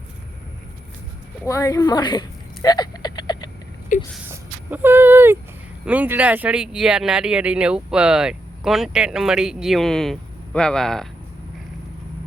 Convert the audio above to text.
ઓય મારે, ઓય, મીંદડા સડી ગયા નારિયેળીને ઉપર. કોન્ટેન્ટ મળી ગયું. વાહ વાહ.